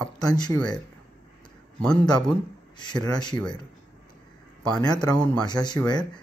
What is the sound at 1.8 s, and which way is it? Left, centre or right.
Speech, centre.